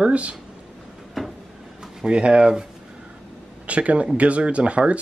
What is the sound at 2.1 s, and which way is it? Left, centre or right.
Speech, right.